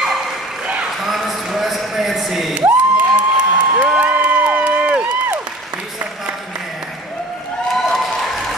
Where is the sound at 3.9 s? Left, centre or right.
Right.